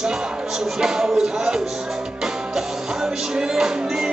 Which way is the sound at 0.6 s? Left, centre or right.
Centre.